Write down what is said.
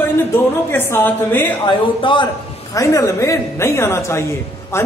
इन दोनों के साथ में आयोटा फाइनल में नहीं आना चाहिए।